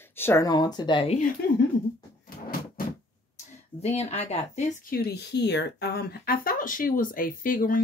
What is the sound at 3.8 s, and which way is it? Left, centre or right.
Speech, left.